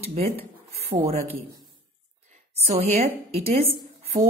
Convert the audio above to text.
With 4 again. So here it is 4.